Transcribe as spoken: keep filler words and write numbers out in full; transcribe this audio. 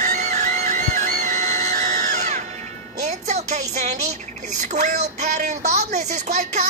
It's okay, Sandy. Squirrel pattern baldness is quite common.